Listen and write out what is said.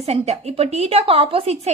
Centre. இப்போ டீட்டாக்கு opposite.